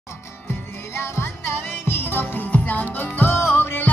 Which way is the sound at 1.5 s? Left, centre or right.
Left.